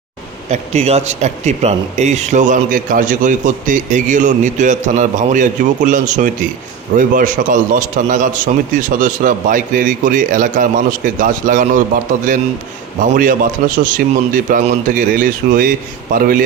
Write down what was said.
একটি গাছ একটি প্রাণ, এই স্লোগানকে কার্যকরী করতে এগিয়ে এলো নিতুয়া থানার ভামুরিয়া যুব কল্যাণ সমিতি। রবিবার সকাল 10টা নাগাদ সমিতির সদস্যরা বাইক র্যালি করে এলাকার মানুষকে গাছ লাগানোর বার্তা দিলেন। ভামুরিয়া বাথানেশ্বর শিব মন্দির প্রাঙ্গণ থেকে র্যালি শুরু হয়ে পারবেলিয়া।